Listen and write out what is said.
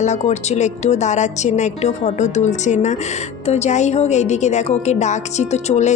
করছিল, একটুও দাঁড়াচ্ছে না, একটুও ফটো তুলছে না। তো যাই হোক, এইদিকে দেখো ওকে ডাকছি তো চলে।